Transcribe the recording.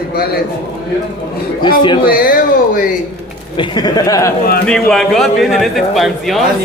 Es cierto. ¡A huevo, güey! Ni Wagot viene en esta expansión.